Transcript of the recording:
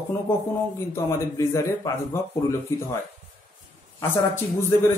কখনো কখনো কিন্তু আমাদের ব্লিজার্ডের প্রাদুর্ভাব পরিলক্ষিত হয়। আশা রাখছি বুঝতে পেরে।